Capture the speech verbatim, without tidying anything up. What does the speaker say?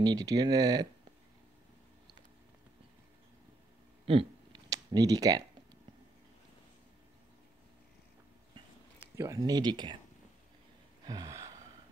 Needy unit. Hmm. Needy cat. You are a needy cat.